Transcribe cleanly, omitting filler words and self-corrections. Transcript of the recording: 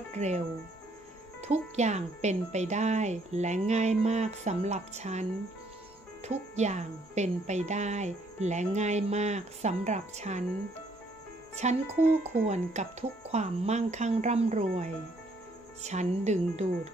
เร็ว ทุกอย่างเป็นไปได้และง่ายมากสำหรับฉัน ทุกอย่างเป็นไปได้และง่ายมากสำหรับฉัน ฉันคู่ควรกับทุกความมั่งคั่งร่ำรวย ฉันดึงดูด